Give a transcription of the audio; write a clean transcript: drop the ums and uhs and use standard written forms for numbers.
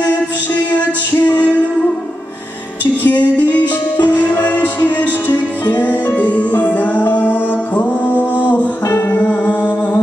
Przyjacielu, czy kiedyś byłeś jeszcze kiedyś zakochany?